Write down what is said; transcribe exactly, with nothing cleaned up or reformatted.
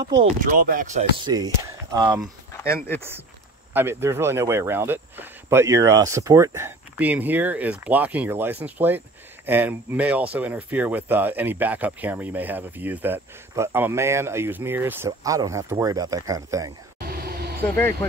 Couple drawbacks I see, um, and it's, I mean, there's really no way around it, but your uh, support beam here is blocking your license plate and may also interfere with uh, any backup camera you may have if you use that. But I'm a man, I use mirrors, so I don't have to worry about that kind of thing. So very quick.